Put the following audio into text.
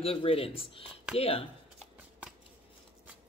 Good riddance. Yeah.